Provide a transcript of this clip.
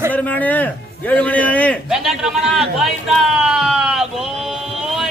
பெருமானே, ஏழுமலையானே. வெங்கட்ரமணா கோவிந்தா.